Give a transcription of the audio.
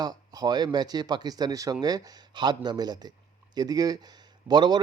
হয় ম্যাচে পাকিস্তানের সঙ্গে হাত না মেলাতে। এদিকে বরাবর।